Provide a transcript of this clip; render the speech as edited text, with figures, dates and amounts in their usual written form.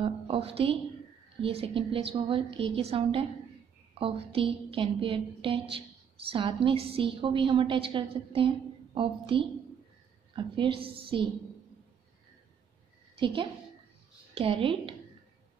Of the, ये second place vowel ए की sound है, of the can be attach, साथ में सी को भी हम अटैच कर सकते हैं, ऑफ the और फिर सी, ठीक है। कैरेट।